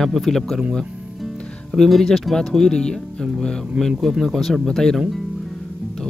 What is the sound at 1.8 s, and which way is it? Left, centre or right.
Speech, centre.